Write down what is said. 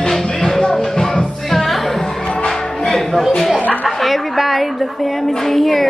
Everybody, the family's in here.